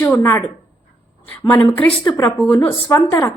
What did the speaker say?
ఉన్నాడు. మనం క్రీస్తు ప్రభువును స్వంత.